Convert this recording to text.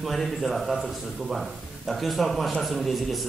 Mai repede la capăt și să scot bani. Dacă eu stau acum 6 luni de zile să